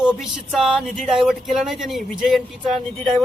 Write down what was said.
ओबीसीचा निधी divert केला नाही त्यांनी, विजयंतीचा निधी डायव्हर्ट.